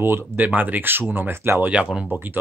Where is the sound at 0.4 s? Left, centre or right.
Right.